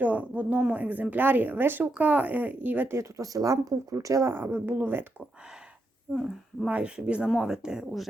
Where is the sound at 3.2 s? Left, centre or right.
Right.